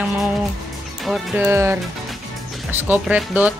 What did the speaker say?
Yang mau order scope red dot.